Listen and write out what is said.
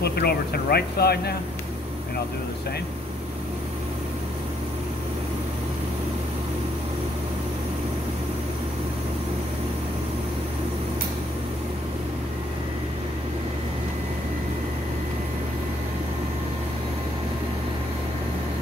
Flip it over to the right side now, and I'll do the same.